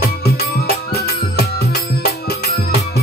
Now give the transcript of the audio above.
(no speech)